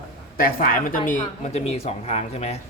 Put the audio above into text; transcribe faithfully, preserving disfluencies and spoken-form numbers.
แต่สายมันจะมีมันจะมีสองทางใช่ไหม